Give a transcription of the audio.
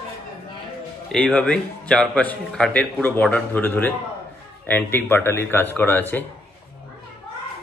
এইভাবেই চারপাশে খাটের পুরো বর্ডার ধরে ধরে অ্যান্টিক বাটালির কাজ করা আছে।